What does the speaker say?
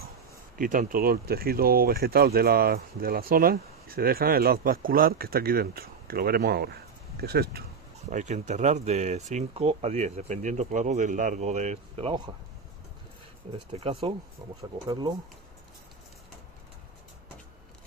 Quitan todo el tejido vegetal de la zona y se dejan el haz vascular que está aquí dentro, que lo veremos ahora. ¿Qué es esto? Hay que enterrar de 5 a 10, dependiendo, claro, del largo de la hoja. En este caso, vamos a cogerlo.